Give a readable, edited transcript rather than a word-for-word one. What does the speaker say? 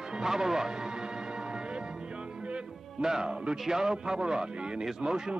Pavarotti. Now, Luciano Pavarotti, in his motion